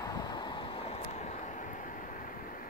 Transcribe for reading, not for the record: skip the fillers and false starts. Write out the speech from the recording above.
(no speech)